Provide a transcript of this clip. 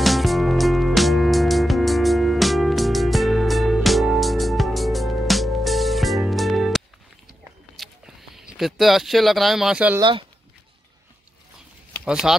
कितने अच्छे लग रहा है माशाल्लाह। और साथ।